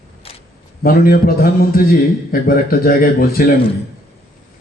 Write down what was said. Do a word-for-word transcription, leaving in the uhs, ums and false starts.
মাননীয় প্রধানমন্ত্রীজি একবার একটা জায়গায় বলছিলেন উনি।